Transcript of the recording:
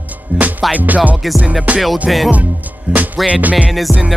Phife Dawg is in the building. Redman is in the